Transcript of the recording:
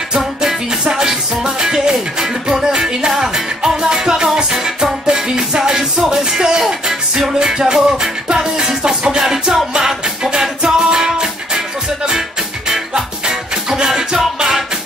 Tant de visages sont marqués, le bonheur est là, en apparence. Tant de visages sont restés sur le carreau, par résistance. Combien de temps, man? Combien de temps? Là. Combien de temps, man?